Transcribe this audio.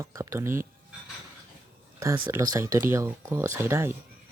กับตัวนี้ ถ้าเราใส่ตัวเดียวก็ใส่ได้